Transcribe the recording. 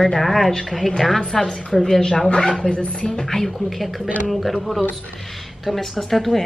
Guardar, de carregar, sabe? Se for viajar, alguma coisa assim. Ai, eu coloquei a câmera num lugar horroroso. Então minhas costas tá doendo.